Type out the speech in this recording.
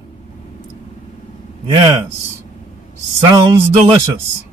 Yes, sounds delicious.